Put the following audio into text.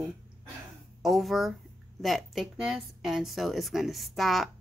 Over that thickness, and so it's going to stop.